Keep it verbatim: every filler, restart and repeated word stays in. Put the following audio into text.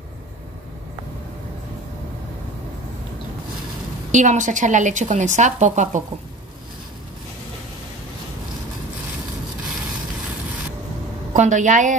Y vamos a echar la leche condensada poco a poco. Cuando ya haya